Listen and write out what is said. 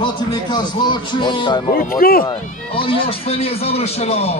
Protivnika Zločin, ali još sve nije završeno.